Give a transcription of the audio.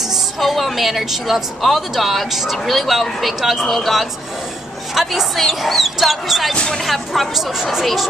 So well mannered. She loves all the dogs. She did really well with big dogs, little dogs. Obviously, dog her size, you want to have proper socialization.